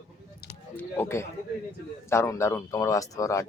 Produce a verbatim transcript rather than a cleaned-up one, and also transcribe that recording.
ওকে, দারুণ দারুণ, তোমরাও আসতে পারো।